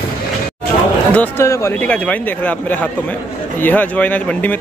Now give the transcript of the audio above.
दोस्तों, जो क्वालिटी का अजवाइन देख रहे हैं आप मेरे हाथों में, यह अजवाइन आज मंडी में।